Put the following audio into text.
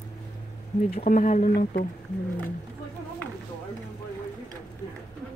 Medyo kamahalan lang to.